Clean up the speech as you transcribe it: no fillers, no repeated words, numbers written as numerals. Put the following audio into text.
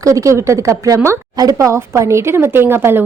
கொதிக்க விட்டதுக்கு அப்புறமா அடுப்பை ஆஃப் பண்ணிவிட்டு நம்ம தேங்காய் பாலை.